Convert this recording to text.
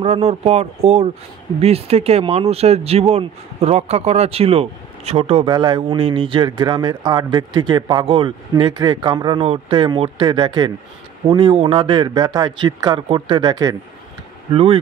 কামড়ানোর পর ওর বিষ থেকে মানুষের জীবন রক্ষা করা ছিল। ছোটবেলায় উনি নিজের গ্রামের ৮ ব্যক্তিকে পাগল নেকড়ে কামড়ানোতে মরতে দেখেন। উনি ওনাদের ব্যথায় চিৎকার করতে দেখেন। লুই।